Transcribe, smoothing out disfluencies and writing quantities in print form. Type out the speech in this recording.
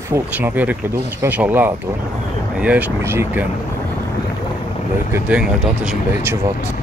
Vroeg, snap je wat ik bedoel? Het is best wel laat hoor. En juist muziek en leuke dingen, dat is een beetje wat.